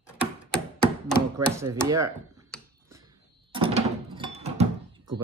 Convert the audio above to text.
More aggressive here.